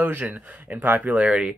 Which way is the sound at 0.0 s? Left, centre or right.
Right.